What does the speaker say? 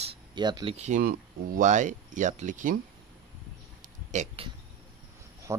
ইয়াত লিখিম ৱাই, ইয়াত লিখিম 1।